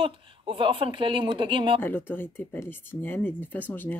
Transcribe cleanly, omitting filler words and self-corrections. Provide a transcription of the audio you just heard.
ובאופן כללי מודאגים מאוד. À l'autorité palestinienne et d'une façon générale.